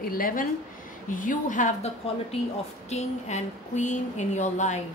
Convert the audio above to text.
11, you have the quality of king and queen in your life.